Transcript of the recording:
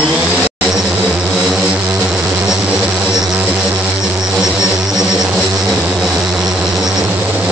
(no speech)